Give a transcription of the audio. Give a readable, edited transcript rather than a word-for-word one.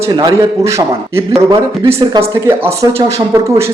নারী আর পুরুষ সমান। ইবলিসের কাছ থেকে আশ্রয় চাওয়া সম্পর্কেও এসেছে।